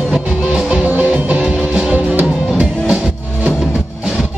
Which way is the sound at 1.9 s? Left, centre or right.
Right.